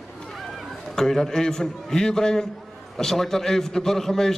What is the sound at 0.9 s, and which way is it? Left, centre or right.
A man's voice, centre.